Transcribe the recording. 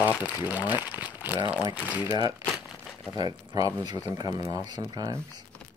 Off if you want, but I don't like to do that. I've had problems with them coming off sometimes.